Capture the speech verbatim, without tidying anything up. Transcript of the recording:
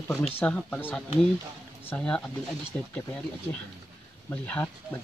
Pemirsa, pada saat ini saya Abdul Aziz dari T V R I Aceh melihat.